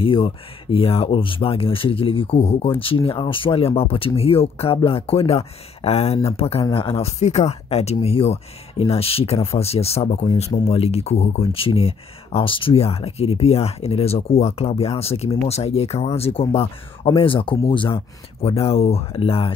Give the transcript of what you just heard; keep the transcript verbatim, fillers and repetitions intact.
Hiyo ya Wolfsburg inayoshiriki ligi kuu huko nchini Australia, ambapo timu hiyo kabla ya kwenda uh, na mpaka anafika uh, timu hiyo inashika nafasi ya saba kwenye msimamo wa ligi kuu huko nchini Austria. Lakini pia inaelezwa kuwa klabu ya ASEC Mimosas haijaweka wazi kwamba wameweza kumuuza kwa dau la.